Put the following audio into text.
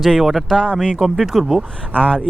যে এই অর্ডারটা আমি কমপ্লিট করব। আর